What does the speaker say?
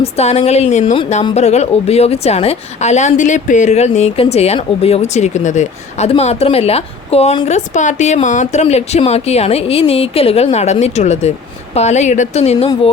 സംസ്ഥാനങ്ങളിൽ നിന്നും നമ്പറുകൾ ഉപയോഗിച്ചാണ് അലാന്തിലെ പേരുകൾ നീക്കം ചെയ്യാൻ ഉപയോഗിച്ചിരിക്കുന്നത്. അതുമാത്രമല്ല, കോൺഗ്രസ് പാർട്ടിയെ മാത്രം ലക്ഷ്യമാക്കിയാണ് ഈ നീക്കലുകൾ നടന്നിട്ടുള്ളത്. പലയിടത്തു നിന്നും.